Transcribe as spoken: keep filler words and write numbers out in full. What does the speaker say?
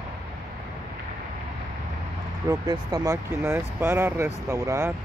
Creo que esta máquina es para restaurar.